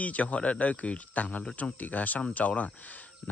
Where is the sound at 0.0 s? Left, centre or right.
Centre.